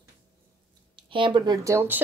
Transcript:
Hamburger dill